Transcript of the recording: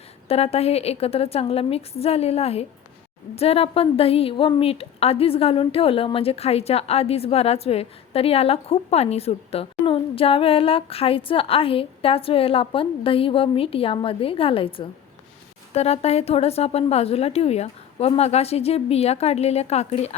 तर आता हे एकत्र चांगलं मिक्स झालेलं आहे. जर आपण दही व मीठ आधीच घालून ठेवलं म्हणजे खायच्या आधीच बराच वेळ, तर याला खूप पाणी सुटतं. म्हणून ज्या वेळेला खायचं आहे त्याच वेळेला आपण दही व मीठ यामध्ये घालायचं. तर आता हे थोडंसं आपण बाजूला ठेवूया व मगाशी जे बिया काढलेल्या काकडी.